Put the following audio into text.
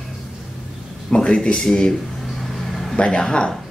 Mengkritisi banyak hal.